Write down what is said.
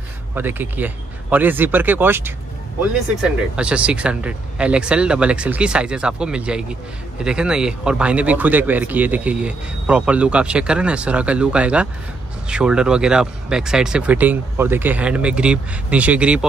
और देखिए की है। और ये जिपर के cost only 600। अच्छा 600। L XL double XL की साइजेस आपको मिल जाएगी। ये देखें ना ये, और भाई ने भी खुद एक वेयर की है। देखिए ये प्रॉपर लुक आप चेक करें ना, इस तरह का लुक आएगा। शोल्डर वगैरह बैक साइड से फिटिंग, और देखिए हैंड में ग्रिप, नीचे ग्रिप।